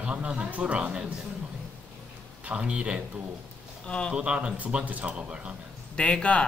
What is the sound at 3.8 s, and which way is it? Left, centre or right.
Speech, centre.